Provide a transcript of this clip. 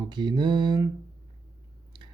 여기는.